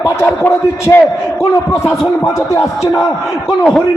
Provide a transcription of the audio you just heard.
পাচার করে দিচ্ছে, কোনো প্রশাসন বাঁচাতে আসছে না, কোনো হরিণ।